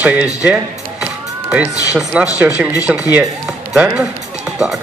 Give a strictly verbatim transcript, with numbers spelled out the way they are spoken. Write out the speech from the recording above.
Przejeździe. To jest szesnaście osiemdziesiąt jeden. Tak.